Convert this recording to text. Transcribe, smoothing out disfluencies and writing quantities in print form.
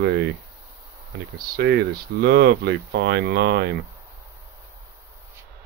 And you can see this lovely fine line.